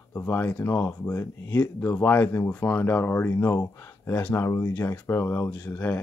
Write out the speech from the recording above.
Leviathan off. But the Leviathan would find out, already know that that's not really Jack Sparrow. That was just his hat.